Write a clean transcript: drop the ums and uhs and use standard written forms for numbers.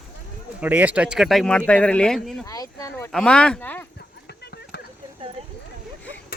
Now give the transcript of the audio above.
ನೋಡಿ, ಎಷ್ಟು ಅಚ್ಚುಕಟ್ಟಾಗಿ ಮಾಡ್ತಾ ಇದಾರೆ ಇಲ್ಲಿ. ಅಮ್ಮ.